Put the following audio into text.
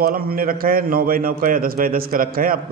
Column हमने रखा है 9 बाई 9 का या 10 बाई 10 का रखा है। आप।